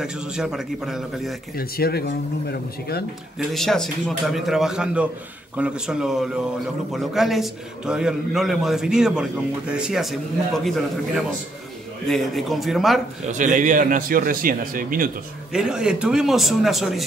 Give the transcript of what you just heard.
Acción Social para aquí, para la localidad de Esquel. El cierre con un número musical. Desde ya seguimos también trabajando con lo que son los grupos locales. Todavía no lo hemos definido porque, como te decía, hace muy poquito lo terminamos de confirmar. O sea, la idea nació recién, hace minutos. Tuvimos una solicitud.